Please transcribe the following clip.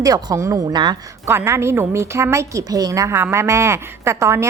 เดี่ยวของหนูนะ ก่อนหน้านี้หนูมีแค่ไม่กี่เพลงนะคะแม่ๆแต่ตอนนี้